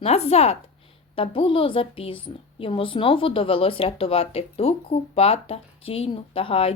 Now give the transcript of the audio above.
Назад! Та було запізно. Йому знову довелось рятувати Туку, Пата, Тійну та Гайду.